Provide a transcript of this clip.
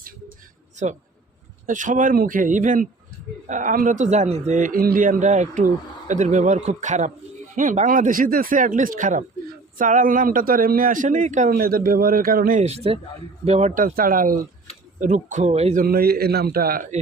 So সবার মুখে, even আমরা তো জানি যে ইন্ডিয়ানরা একটু এদের ব্যবহার খুব খারাপ। বাংলাদেশিদের সে অ্যাটলিস্ট খারাপ। চাড়াল নামটা তো আর এমনি আসেনি, কারণ এদের ব্যবহারের কারণেই এসছে। ব্যবহারটা চাড়াল, রুক্ষ, এই জন্যই এই নামটা।